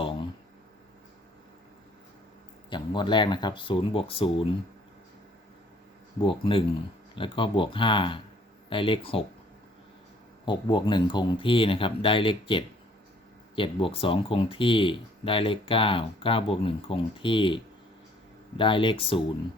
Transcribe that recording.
2 อย่างงวดแรกนะครับ0บวก0บวก1แล้วก็บวก5ได้เลข6 6บวก1คงที่นะครับได้เลข7 7บวก2คงที่ได้เลข9 9บวก1คงที่ ได้เลข0